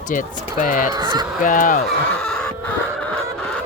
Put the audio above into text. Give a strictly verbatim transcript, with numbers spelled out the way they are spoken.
เจ็ด สิบแปด สิบเก้า